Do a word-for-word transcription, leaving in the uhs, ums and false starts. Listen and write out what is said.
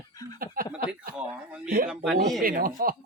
มันติดของมันมีลำโพง โอ้ยเนาะ